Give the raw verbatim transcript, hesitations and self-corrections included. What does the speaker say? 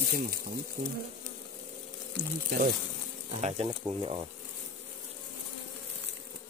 Ôi, phải cho nó cùng nhỏ.